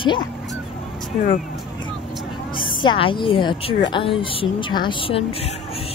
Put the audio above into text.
这是夏夜治安巡查宣。